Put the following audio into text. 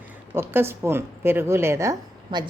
ఒక్క స్పూన్ పెరుగు లేదా మజ్జిగ.